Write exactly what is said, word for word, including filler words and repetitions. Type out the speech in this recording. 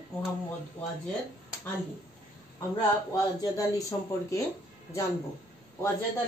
মোহাম্মদ ওয়াজেদ আলী। আমরা ওয়াজেদ আলী সম্পর্কে জানব। ওয়াজেদ আলী।